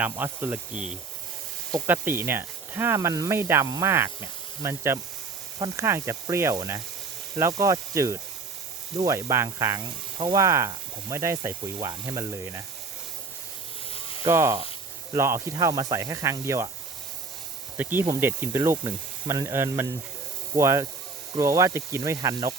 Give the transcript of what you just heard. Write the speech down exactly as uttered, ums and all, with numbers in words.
ำออสตุรกี ปกติเนี่ยถ้ามันไม่ดำมากเนี่ยมันจะ ค่อนข้างจะเปรี้ยวนะ แล้วก็จืด ด้วยบางครั้ง เพราะว่าผมไม่ได้ใส่ปุ๋ยหวานให้มันเลยนะ ก็ ลองเอาขี้เถ้ามาใส่แค่ครั้งเดียวอะ ตะกี้ผมเด็ดกินไปลูกหนึ่ง มันเอิญมันกลัวกลัวว่าจะกินไม่ทันนก